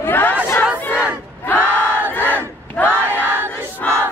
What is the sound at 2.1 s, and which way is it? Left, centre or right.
Battle cry, left.